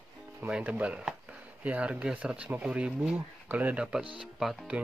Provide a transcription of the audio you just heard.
Lumayan tebal. Ya, harga 150.000 kalian udah dapat sepatu.